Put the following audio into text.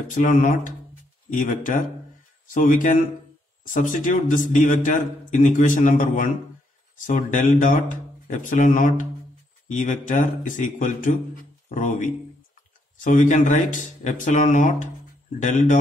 Epsilon naught E vector. So we can substitute this d vector in equation number 1. So del dot epsilon naught E vector is equal to rho v. So we can write epsilon naught del dot.